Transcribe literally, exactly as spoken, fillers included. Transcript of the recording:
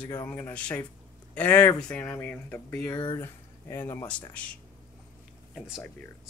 Ago, I'm gonna shave everything. I mean, the beard and the mustache and the side beard.